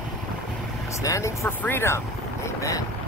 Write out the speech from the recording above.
Standing for freedom. Amen.